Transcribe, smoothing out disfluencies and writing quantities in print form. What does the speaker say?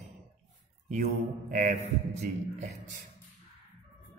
U F G H.